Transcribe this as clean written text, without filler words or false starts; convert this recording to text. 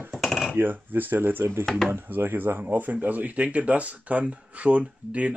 Ihr wisst ja letztendlich, wie man solche Sachen aufhängt. Also ich denke, das kann schon den